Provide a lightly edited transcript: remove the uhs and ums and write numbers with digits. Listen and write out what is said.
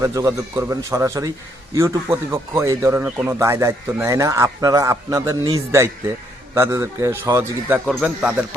যোগাযোগ করবেন সরাসরি। ইউটিউব কর্তৃপক্ষ এই ধরনের কোনো দায় দায়িত্ব নেয় না। আপনারা আপনাদের নিজ দায়িত্বে তাদেরকে সহযোগিতা করবেন, তাদের।